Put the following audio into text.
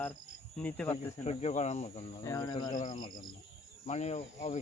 আর নিতে পারতেছে না, সহ্য করার মতন না, সহ্য করার মতন না, মানে।